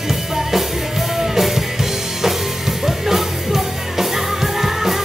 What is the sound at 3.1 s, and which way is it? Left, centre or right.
Music, centre.